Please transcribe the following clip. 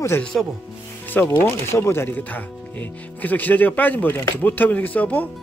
자리 서보, 예, 서보 자리가 다. 예. 그래서 기자재가 빠진 버전, 모터 변속기 서보.